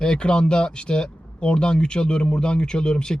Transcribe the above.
Ekranda işte oradan güç alıyorum, buradan güç alıyorum.